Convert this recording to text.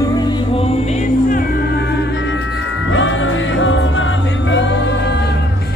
Hold me tight. All the way home I'll be.